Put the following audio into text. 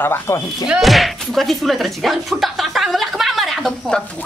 कहीं के तू कथी सुनैत रहै छी? फुटा टांग लकमा मारा देबो। त तू।